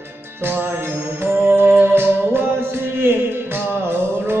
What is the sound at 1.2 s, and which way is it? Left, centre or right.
Music, right.